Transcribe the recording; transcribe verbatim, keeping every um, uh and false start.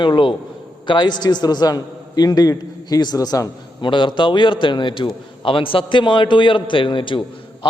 ഉള്ളൂ. Christ is risen, indeed he's risen. നമ്മുടെ കർത്താവ് ഉയർത്തെഴുന്നേറ്റു, അവൻ സത്യമായിട്ട് ഉയർത്തെഴുന്നേറ്റു.